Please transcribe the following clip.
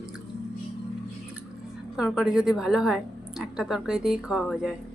তরকারি যদি ভালো হয় একটা তরকারি দিয়েই খাওয়া হয়ে যায়।